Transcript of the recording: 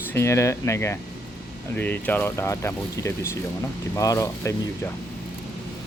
ဆင်းရဲတဲ့နိုင်ငံတွေကြတော့ဒါတန်ဖိုးကြီးတဲ့ပစ္စည်းတွေပေါ့နော်ဒီမှာကတော့သိပ်မယူကြ။